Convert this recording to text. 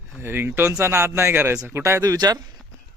रिंगटोनचा नाद नाही करायचा. कुठं आहे तू विचार.